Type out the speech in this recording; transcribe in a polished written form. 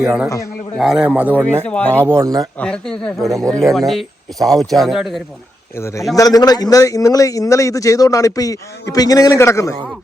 ഞാൻ മധുവണ്ണ, ബാബു അണ്ണ, പിന്നെ മുരളി അണ്ണ, സാവിച്ചാന്. ഇന്നലെ നിങ്ങൾ ഇന്നലെ ഇത് ചെയ്തുകൊണ്ടാണ് ഇപ്പൊ ഇങ്ങനെയെങ്കിലും കിടക്കുന്നത്.